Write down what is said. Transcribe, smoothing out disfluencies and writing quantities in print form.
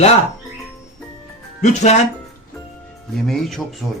La. Lütfen. Yemeği çok zor.